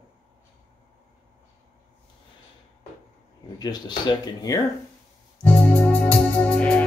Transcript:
Give me just a second here. And